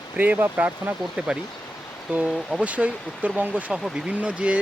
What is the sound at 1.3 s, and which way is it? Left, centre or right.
Speech, centre.